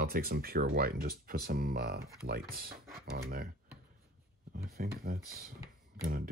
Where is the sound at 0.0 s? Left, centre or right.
Right.